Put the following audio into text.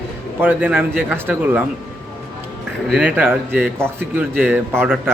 পরের দিন আমি যে কাজটা করলাম, রেনেটার যে কক্সিকিউর যে পাউডারটা